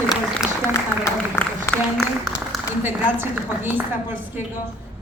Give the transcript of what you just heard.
Polskich Świąt Narodowych i Kościelnych, integracji duchowieństwa polskiego.